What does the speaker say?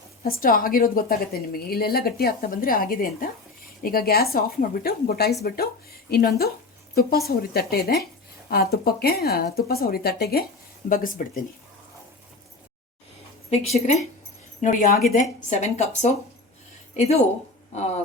First ಆಗಿರೋದು ಗೊತ್ತಾಗುತ್ತೆ ನಿಮಗೆ. ಇಲ್ಲೆಲ್ಲ ಗಟ್ಟಿ ಆಗ್ತಾ ಬಂದರೆ ಆಗಿದೆ ಅಂತ. ಈಗ ಗ್ಯಾಸ್ ಆಫ್ ಮಾಡಿಬಿಟ್ಟು ಗೊಟಾಯಿಸ್ಬಿಟ್ಟು ಇನ್ನೊಂದು ತುಪ್ಪ ಸವರಿ ತಟ್ಟೆ ಇದೆ, ಆ ತುಪ್ಪ ಸವರಿ ತಟ್ಟೆಗೆ ಬಗ್ಗಿಸ್ಬಿಡ್ತೀನಿ. ವೀಕ್ಷಕರೇ ನೋಡಿ, ಆಗಿದೆ 7 ಕಪ್ಸು ಇದು.